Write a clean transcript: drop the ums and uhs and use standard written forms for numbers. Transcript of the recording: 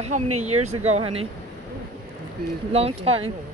How many years ago, honey? Long time.